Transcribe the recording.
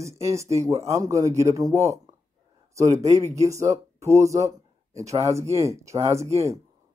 Instinct where I'm going to get up and walk. So the baby gets up, pulls up, and tries again, tries again.